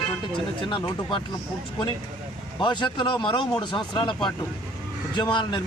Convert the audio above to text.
చిన్న చిన్న లోటుపాట్లను పూడ్చుకొని భవిష్యత్తులో మరో 3 సంవత్సరాల పాటు ఉద్యమాలు.